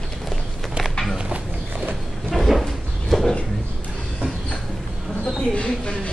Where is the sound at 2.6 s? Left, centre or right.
Centre.